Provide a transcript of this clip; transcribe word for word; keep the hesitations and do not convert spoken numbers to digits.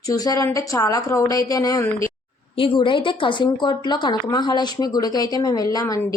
చూసారంటే చాలా క్రౌడ్ అయితేనే ఉంది. ఈ గుడి అయితే కసింకోటలో కనక మహాలక్ష్మి గుడికి అయితే మేము వెళ్ళామండి.